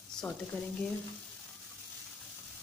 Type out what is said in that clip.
Saute करेंगे।